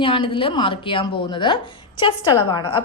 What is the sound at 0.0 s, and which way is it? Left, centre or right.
A woman's voice, centre.